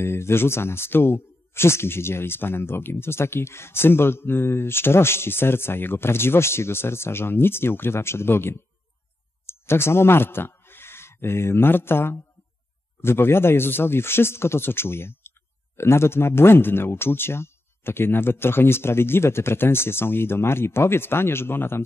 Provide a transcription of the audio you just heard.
Wyrzuca na stół, wszystkim się dzieli z Panem Bogiem. To jest taki symbol szczerości serca jego, prawdziwości jego serca, że on nic nie ukrywa przed Bogiem. Tak samo Marta. Marta wypowiada Jezusowi wszystko to, co czuje. Nawet ma błędne uczucia, takie nawet trochę niesprawiedliwe te pretensje są jej do Marii. Powiedz, Panie, żeby ona tam